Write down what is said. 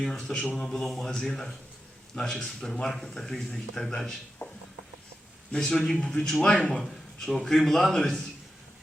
Що воно було в магазинах, в наших супермаркетах різних і так далі. Ми сьогодні відчуваємо, що крім Лановець,